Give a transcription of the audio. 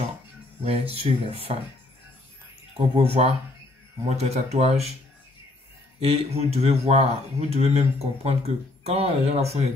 Ouais, sur les femmes. Comme vous pouvez voir, montre les tatouages. Et vous devez voir, vous devez même comprendre que quand les gens font des